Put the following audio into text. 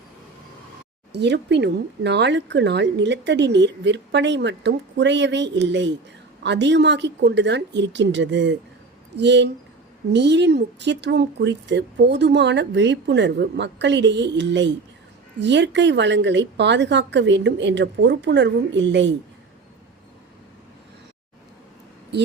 இருப்பினும் நாளுக்கு நாள் நிலத்தடி நீர் விற்பனை மட்டும் குறையவே இல்லை, அதிகமாகிக் கொண்டு தான் இருக்கின்றது. ஏன்? நீரின் முக்கியத்துவம் குறித்து போதுமான விழிப்புணர்வு மக்களிடையே இல்லை. இயற்கை வளங்களை பாதுகாக்க வேண்டும் என்ற பொறுப்புணர்வும் இல்லை.